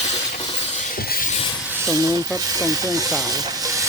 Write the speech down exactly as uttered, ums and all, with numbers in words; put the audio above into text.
ตรงนู้นครับตรงเครื่องสาว